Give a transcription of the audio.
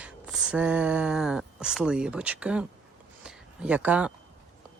Це сливочка, яка